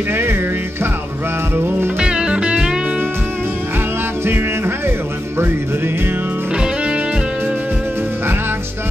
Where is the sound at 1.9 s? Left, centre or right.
Centre.